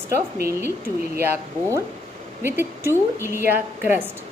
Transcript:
Of mainly two iliac bone with two iliac crest.